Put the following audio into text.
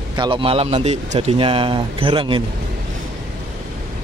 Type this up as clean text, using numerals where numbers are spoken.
Kalau malam nanti jadinya garang ini.